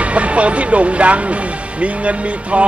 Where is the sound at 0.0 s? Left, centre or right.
Right.